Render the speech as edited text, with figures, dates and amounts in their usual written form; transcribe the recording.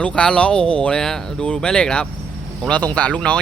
ลูกค้าล้อโอ้โหเลยนะดูแม่เหล็กนะครับ ผมเราสงสารลูกน้อง